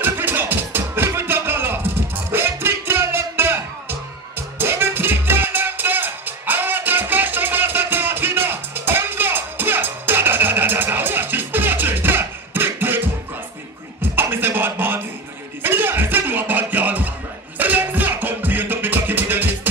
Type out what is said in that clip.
Lift it up, lift it up, color. When think girl them there, when me think girl them there, I want the fashion master talking now. Hunger, yeah, da da da da da da. Watch it, yeah, tick tick. I me say bad man. Yeah, I said you a bad girl. Alexa, come beat up me cocky with the lipstick.